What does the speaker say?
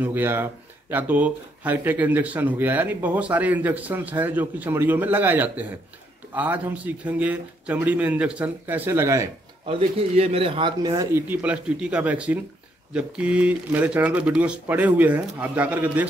हो गया, या तो hi tech injection हो गया, यानी बहुत सारे इंजेक्शन हैं जो कि चमड़ियों में लगाए जाते हैं। तो आज हम सीखेंगे चमड़ी में इंजेक्शन कैसे लगाएं। और देखिए ये मेरे हाथ में है ET plus TT का वैक्सीन, जबकि मेरे चैनल पर वीडियोस पड़े हुए हैं, आप जाकर के देख।